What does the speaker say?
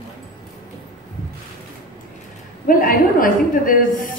Well, I don't know. I think that there's